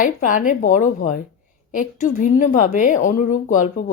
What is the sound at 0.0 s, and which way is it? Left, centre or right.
A woman's voice, left.